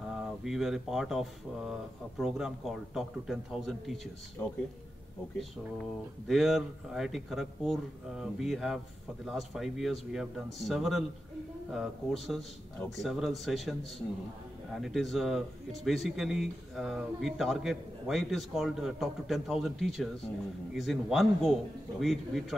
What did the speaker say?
We were a part of a program called Talk to 10,000 Teachers. Okay. Okay. So there, IIT Kharagpur, we have, for the last 5 years, we have done several courses and several sessions. And it is, it's basically, we target, why it is called Talk to 10,000 Teachers, is in one go, we try.